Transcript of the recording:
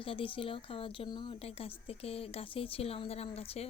দিছিল খাওয়ার জন্য, ওটা গাছ থেকে, গাছেই ছিল আমাদের আম গাছে।